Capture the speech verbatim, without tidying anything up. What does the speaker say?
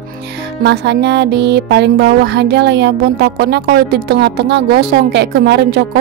Masaknya di paling bawah aja lah ya bun, takutnya kalau di tengah-tengah gosong kayak kemarin coko.